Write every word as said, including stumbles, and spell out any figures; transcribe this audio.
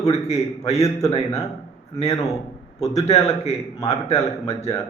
గుడికి పై ఎత్తునైనా నేను పొద్దుటేలకి మాపిటేలకి మధ్య.